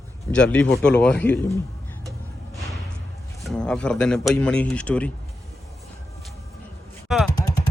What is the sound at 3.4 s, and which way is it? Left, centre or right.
A man's voice, centre.